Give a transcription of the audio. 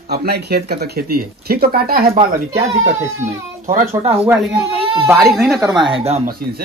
अपना ही खेत का तो खेती है। ठीक तो काटा है बाल, अभी क्या दिक्कत है इसमें? थोड़ा छोटा हुआ है लेकिन बारीक नहीं ना करवाया है एकदम मशीन से।